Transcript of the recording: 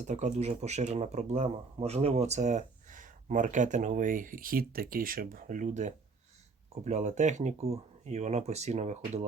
Така дуже поширена проблема. Можливо, це маркетинговий хід такий, щоб люди купляли техніку і вона постійно виходила.